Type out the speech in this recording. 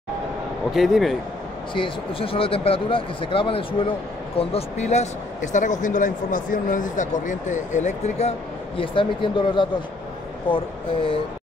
Ok, dime. Sí, es un sensor de temperatura que se clava en el suelo con dos pilas, está recogiendo la información, no necesita corriente eléctrica y está emitiendo los datos por